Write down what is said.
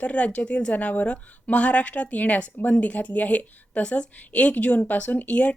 राज्यातील जनावरं महाराष्ट्रात येण्यास बंदी घातली आहे. तसंच 1 जूनपासून इयर.